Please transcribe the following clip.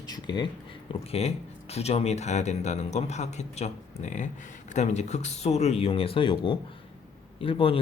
축에 이렇게 두 점이 닿아야 된다는 건 파악했죠. 네. 그 다음에 이제 극소를 이용해서 요거 1번.